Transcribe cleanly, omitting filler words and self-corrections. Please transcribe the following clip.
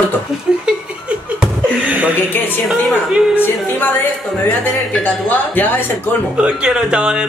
Porque que si encima de esto me voy a tener que tatuar, ya es el colmo. No quiero, chavales.